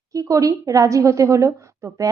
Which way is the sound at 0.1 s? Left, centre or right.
Right.